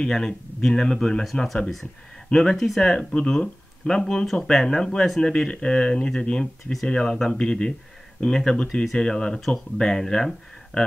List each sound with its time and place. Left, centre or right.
0.0 s speech: centre